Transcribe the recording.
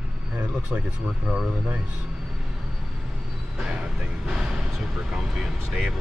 And it looks like it's working out really nice. Yeah, that thing's super comfy and stable.